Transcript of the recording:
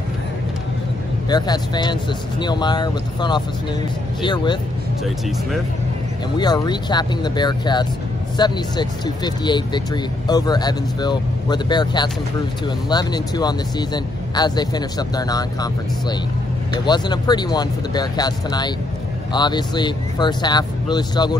Bearcats fans, this is Neil Meyer with the Front Office News, here with JT Smith. And we are recapping the Bearcats' 76-58 victory over Evansville, where the Bearcats improved to 11-2 on the season as they finish up their non-conference slate. It wasn't a pretty one for the Bearcats tonight. Obviously, first half really struggled.